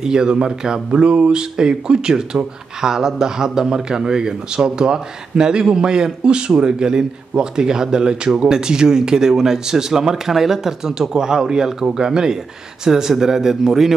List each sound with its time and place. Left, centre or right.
0.0 s a man's voice: centre